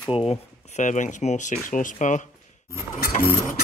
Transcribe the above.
For Fairbanks Morse 6 horsepower.